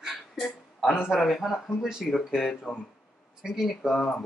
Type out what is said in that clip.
아는 사람이 한 분씩 이렇게 좀 생기니까.